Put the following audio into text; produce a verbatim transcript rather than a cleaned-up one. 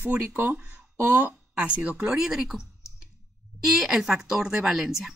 Sulfúrico o ácido clorhídrico. Y el factor de valencia.